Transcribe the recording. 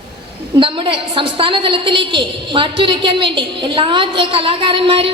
നമ്മുടെ സംസ്ഥാന തലത്തിലേക്ക് മാറ്റുരയ്ക്കാൻ വേണ്ടി എല്ലാ കലാകാരന്മാരും.